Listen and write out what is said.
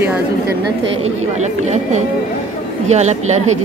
रियाज़ुल जन्नत है, ये वाला पिलर है, ये वाला पिलर है।